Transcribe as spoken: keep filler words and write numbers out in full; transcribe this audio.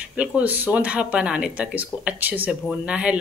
बिल्कुल सोंधापन आने तक इसको अच्छे से भूनना है।